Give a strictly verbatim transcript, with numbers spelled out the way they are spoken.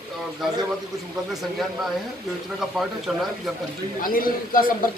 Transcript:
और गाजियाबाद के कुछ मुकदमे संज्ञान में आए हैं, विवेचना का पार्ट है, चल रहा है, जानकारी। अनिल का संपर्क।